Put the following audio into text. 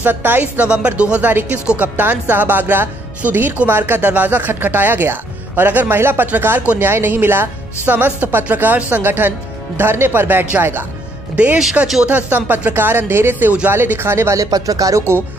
27 नवंबर 2021 को कप्तान साहब आगरा सुधीर कुमार का दरवाजा खटखटाया गया और अगर महिला पत्रकार को न्याय नहीं मिला, समस्त पत्रकार संगठन धरने पर बैठ जाएगा। देश का चौथा स्तंभ पत्रकार अंधेरे से उजाले दिखाने वाले पत्रकारों को।